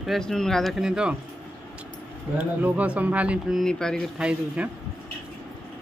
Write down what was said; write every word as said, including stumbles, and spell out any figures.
Fresh ଝୁନଗା ଦେଖିନି ତ ଲୋଭ ସମ୍ଭାଳି ନି ପାରିକି ଖାଇ ଦଉଛେଁ।